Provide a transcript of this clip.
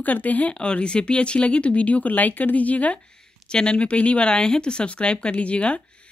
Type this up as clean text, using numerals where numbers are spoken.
करते हैं। और रेसिपी अच्छी लगी तो वीडियो को लाइक कर दीजिएगा। चैनल में पहली बार आए हैं तो सब्सक्राइब कर लीजिएगा।